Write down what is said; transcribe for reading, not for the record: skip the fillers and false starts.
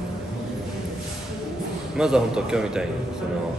まずは本当今日みたいにその。